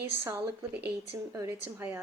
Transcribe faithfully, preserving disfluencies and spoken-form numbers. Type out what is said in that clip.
Sağlıklı bir eğitim, öğretim hayatı.